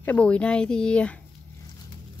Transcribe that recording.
Cái bụi này thì.